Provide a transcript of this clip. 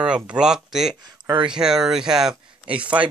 Blocked it. Here we have a 5.